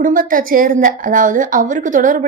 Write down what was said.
குடும்பத்தை சேர்ந்த, அதாவது அவருக்கு தொடர்பு.